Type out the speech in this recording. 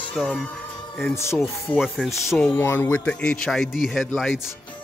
And so forth and so on with the HID headlights.